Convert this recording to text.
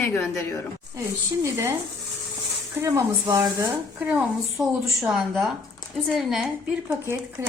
Gönderiyorum. Evet, şimdi de kremamız vardı. Kremamız soğudu şu anda. Üzerine bir paket krema.